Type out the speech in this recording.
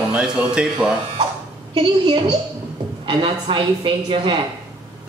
Nice little taper. Can you hear me? And that's how you fade your hair.